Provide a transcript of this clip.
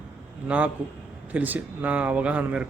నాకు తెలిసి నా అవగాహన మేరకు.